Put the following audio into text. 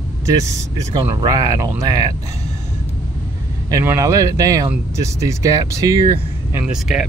This is going to ride on that. And when I let it down, just these gaps here and this gap